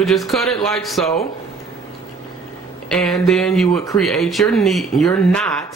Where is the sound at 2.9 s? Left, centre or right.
Centre.